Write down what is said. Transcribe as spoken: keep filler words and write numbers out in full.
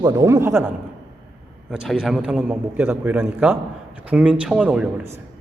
너무 화가 나는 거예요. 자기 잘못한 건 막 못 깨닫고 이러니까 국민 청원을 올려버렸어요.